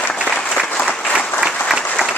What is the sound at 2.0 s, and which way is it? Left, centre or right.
Applause, centre.